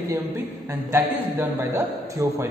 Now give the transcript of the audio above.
AMP, and that is done by the theophylline.